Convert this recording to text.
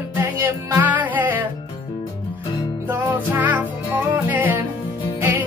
Banging my head. No time for mourning. Ain't.